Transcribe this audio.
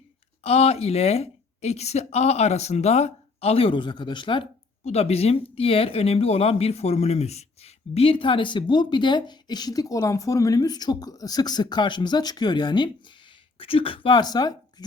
A ile eksi A arasında alıyoruz arkadaşlar. Bu da bizim diğer önemli olan bir formülümüz. Bir tanesi bu. Bir de eşitlik olan formülümüz çok sık sık karşımıza çıkıyor yani. Küçük varsa küçük.